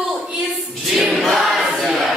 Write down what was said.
Is Gymnasia.